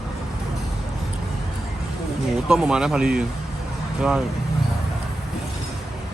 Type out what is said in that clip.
หมูต้มออกมานะพอดี ใช่